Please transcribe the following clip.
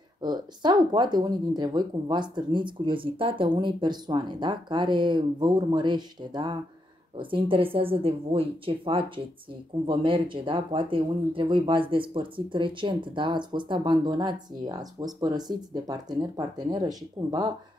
Sau poate unii dintre voi cumva stârniți curiozitatea unei persoane, da? Care vă urmărește, da? Se interesează de voi, ce faceți, cum vă merge, da? Poate unii dintre voi v-ați despărțit recent, da? Ați fost abandonați, ați fost părăsiți de partener, parteneră și cumva